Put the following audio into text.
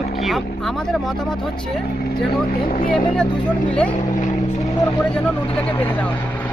কি? আমাদের মতামত হচ্ছে যেন এমপি এমএলএ দুজন মিলে সুন্দর করে যেন নদীটাকে বেঁধে দেওয়া হয়।